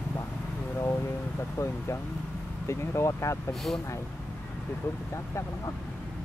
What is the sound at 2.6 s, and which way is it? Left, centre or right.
Speech, left.